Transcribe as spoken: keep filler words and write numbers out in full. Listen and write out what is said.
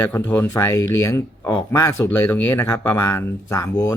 จะ control ไฟเลี้ยงออกมากสุดเลยตรงนี้นะครับ ประมาณ สาม โวลต์